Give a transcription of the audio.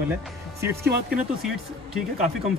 है। सीट्स की बात करें तो सीट्स ठीक है, काफ़ी।